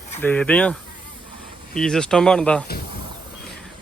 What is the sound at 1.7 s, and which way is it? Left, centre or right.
Speech, centre.